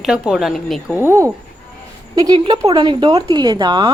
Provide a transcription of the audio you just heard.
ఇంట్లోకి పోవడానికి నీకు ఇంట్లో పోవడానికి డోర్ తీయలేదా?